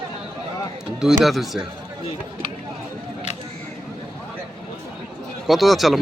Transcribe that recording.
দুই দাঁত হচ্ছে। কত যাচ্ছে?